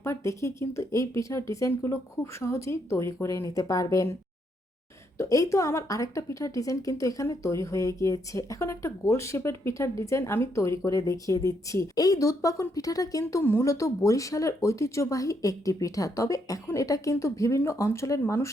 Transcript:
একবার দেখেই কিন্তু এই পিঠার ডিজাইনগুলো খুব সহজেই তৈরি করে নিতে পারবেন। তো এই তো আমার আরেকটা পিঠার ডিজাইন কিন্তু এখানে তৈরি হয়ে গিয়েছে। এখন একটা গোল শেপের পিঠার ডিজাইন আমি তৈরি করে দেখিয়ে দিচ্ছি। এই দুধ পাকন পিঠাটা কিন্তু মূলত বরিশালের ঐতিহ্যবাহী একটি পিঠা, তবে এখন এটা কিন্তু বিভিন্ন অঞ্চলের মানুষ